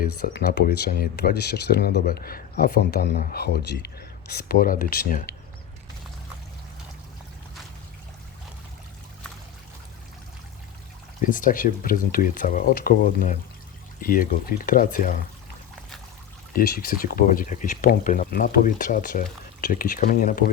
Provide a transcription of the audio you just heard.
Jest napowietrzanie 24 na dobę, a fontanna chodzi sporadycznie. Więc tak się prezentuje całe oczko wodne i jego filtracja. Jeśli chcecie kupować jakieś pompy na powietrzacze, czy jakieś kamienie na powietrze,